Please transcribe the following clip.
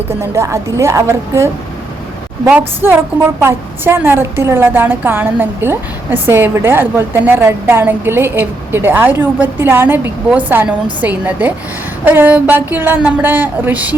ക്കുന്നുണ്ട്. അതിൽ അവർക്ക് ബോക്സ് തുറക്കുമ്പോൾ പച്ച നിറത്തിലുള്ളതാണ് കാണുന്നെങ്കിൽ സേവ്ഡ്, അതുപോലെ തന്നെ റെഡ് ആണെങ്കിൽ എവിക്റ്റഡ്. ആ രൂപത്തിലാണ് big boss announce ചെയ്യുന്നത്. ബാക്കിയുള്ള നമ്മുടെ ഋഷി.